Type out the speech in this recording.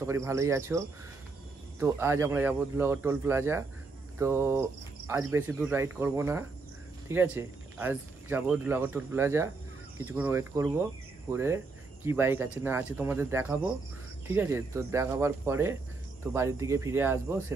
করি ভালোই আছো। তো আজ আমরা যাবো ধুলাগড় টোল প্লাজা। তো আজ বেশি দূর রাইড করব না, ঠিক আছে? আজ যাবো ধুলাগড় টোল প্লাজা, কিছুক্ষণ ওয়েট করব, করে কি বাইক আছে না আছে তোমাদের দেখাবো, ঠিক আছে? তো দেখাবার পরে তো বাড়ির দিকে ফিরে আসবো।